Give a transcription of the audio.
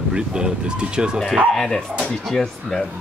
The stitches okay? Yeah, the stitches, the